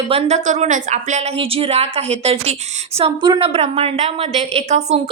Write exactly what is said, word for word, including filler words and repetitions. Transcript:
बंद करूनच आपल्याला ही जी राख आहे तर ती संपूर्ण ब्रह्मांडामध्ये एका फुंक.